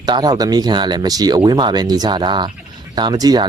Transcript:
သားထောက်သမီးခံကလည်းမရှိအဝေးမှာပဲနေကြတာ။လာမကြည့်တာ။